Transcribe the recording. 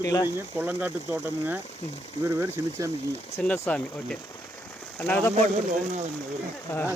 கொல்லங்காட்டு தோட்டமுங்க. இவர் பேர் சின்னசாமிக்குங்க. சின்னசாமி, ஓகே. நாங்கள் தான் போட்டு கொடுத்தோம். லோகநாதன்.